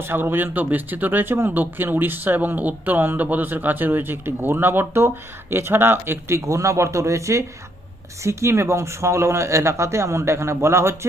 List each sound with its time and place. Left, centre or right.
0.0 s speech: right